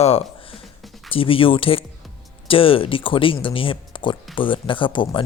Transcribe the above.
GPU Texture Decoding ตรงนี้ให้กดเปิดนะครับผมอัน